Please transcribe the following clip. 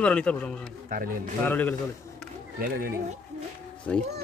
নিতে পারবো, সমস্যা নেই। তার লেগে চলে। See?